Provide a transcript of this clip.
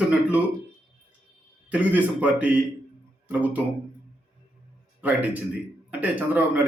ఇస్తున్నట్లు తెలుగుదేశం పార్టీ ప్రభుత్వం ప్రకటించింది. అంటే చంద్రబాబు నాయుడు.